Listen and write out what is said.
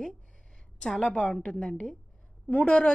చాలా బాగుంటుందండి. మూడో రోజు.